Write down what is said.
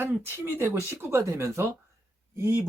한 팀이 되고 식구가 되면서 이